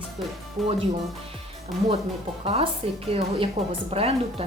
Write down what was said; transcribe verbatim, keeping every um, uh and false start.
Подіум, модний показ якого- якогось бренду.